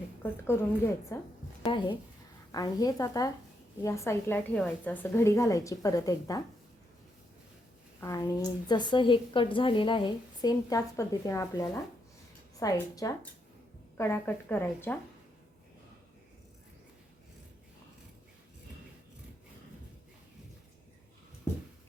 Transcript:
Cut करून घ्यायचं आहे आणि हेच आता या साईडला ठेवायचं, असं घडी घालायची परत एकदा. आणि जसं हे कट झालेलं आहे सेम त्याच पद्धतीने आपल्याला साईडच्या कडा कट करायच्या.